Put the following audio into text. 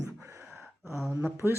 Написаний.